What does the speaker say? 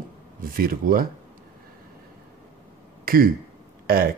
vírgula, que a